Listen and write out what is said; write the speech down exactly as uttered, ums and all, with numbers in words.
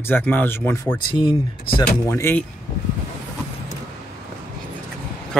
Exact mileage is one fourteen seven one eight.